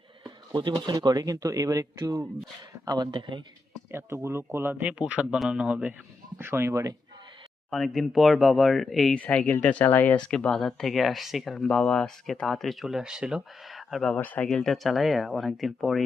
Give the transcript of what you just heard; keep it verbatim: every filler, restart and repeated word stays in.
প্রতি বছরই করে, কিন্তু এবার একটু আবার দেখাই, এতগুলো কলা দিয়ে প্রসাদ বানানো হবে শনিবারে। অনেকদিন পর বাবার এই সাইকেলটা চালাই আজকে বাজার থেকে আসছি, কারণ বাবা আজকে তাড়াতাড়ি চলে আসছিল। আর বাবার সাইকেলটা চালাইয়া অনেকদিন পরে।